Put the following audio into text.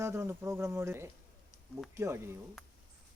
ಒಂದು ಪ್ರೋಗ್ರಾಮ್ ನೋಡಿ. ಮುಖ್ಯವಾಗಿ ನೀವು.